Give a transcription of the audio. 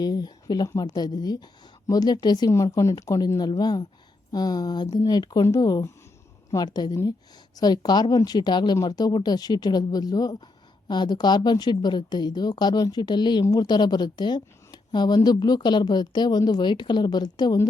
Fill up ಮಾಡ್ತಾಯಿದ್ದೀನಿ. ಮೊದಲೇ tracing ಮಾಡ್ಕೊಂಡು ಇಟ್ಕೊಂಡಿದ್ನಲ್ವ, ಅದನ್ನು ಇಟ್ಕೊಂಡು ಮಾಡ್ತಾಯಿದ್ದೀನಿ. ಸಾರಿ, ಕಾರ್ಬನ್ ಶೀಟ್ ಆಗಲೇ ಮರ್ತೋಗ್ಬಿಟ್ಟು ಶೀಟ್ ಹೇಳೋದು ಬದಲು ಅದು ಕಾರ್ಬನ್ ಶೀಟ್ ಬರುತ್ತೆ. ಇದು ಕಾರ್ಬನ್ ಶೀಟಲ್ಲಿ ಮೂರು ಥರ ಬರುತ್ತೆ. ಒಂದು ಬ್ಲೂ ಕಲರ್ ಬರುತ್ತೆ, ಒಂದು ವೈಟ್ ಕಲರ್ ಬರುತ್ತೆ, ಒಂದು.